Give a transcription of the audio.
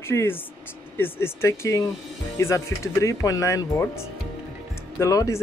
Is at 53.9 volts. The load is